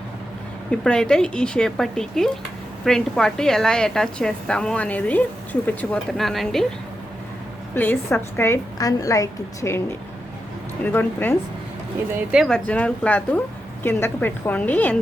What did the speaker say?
ఇప్పుడైతే ఈ shape పట్టీకి front part ఎలా అటాచ్ చేస్తాము అనేది చూపించబోతున్నానండి. Please subscribe and like ఇచ్చేయండి. ఇదిగోండి ఫ్రెండ్స్, ఇదైతే ఒరిజినల్ క్లాత్ కిందకు పెట్టుకోండి.